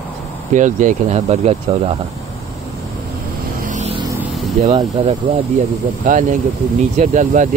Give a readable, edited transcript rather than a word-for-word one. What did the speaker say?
पेड़ देख रहे हैं बरगद चौराहा, दीवार पर रखवा दिया कि सब खा लेंगे, फिर नीचे डलवा दिया।